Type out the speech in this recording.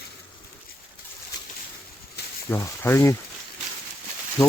야, 다행히.